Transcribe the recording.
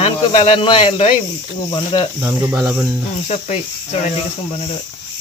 धानको बाला नयाँ है भनेर धानको बाला पनि सबै चढाइदिएको छौँ भनेर।